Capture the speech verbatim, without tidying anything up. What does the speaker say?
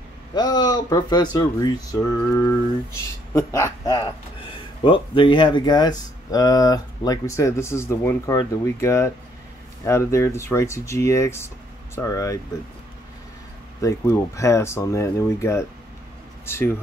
Oh, Professor Research. Well, there you have it, guys. Uh, like we said, this is the one card that we got out of there, this Raichu G X. It's all right, but I think we will pass on that. And then we got two.